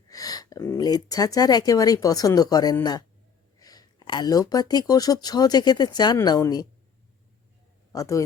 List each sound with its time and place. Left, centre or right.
0.1 s speech: centre
7.9 s speech: centre